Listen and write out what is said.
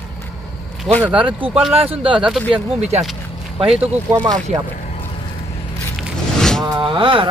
5,000 જ કૂપન લાવ્યો છું ને 10,000 તો બેંકમાં વિચાર, પછી તો કોઈ કોમ આવશે આપણે. હા.